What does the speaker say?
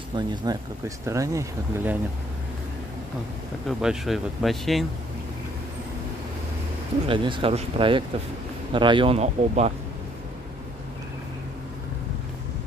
Но не знаю, в какой стороне, сейчас глянем. Вот такой большой вот бассейн. Тоже один из хороших проектов района Оба.